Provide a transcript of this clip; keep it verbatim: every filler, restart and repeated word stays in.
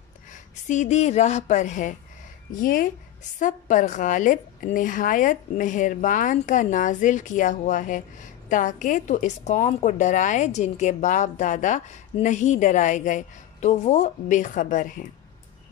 सीधी राह पर है। ये सब पर गालिब निहायत मेहरबान का नाजिल किया हुआ है, ताकि तो इस कौम को डराए जिनके बाप दादा नहीं डराए गए तो वो बेखबर हैं।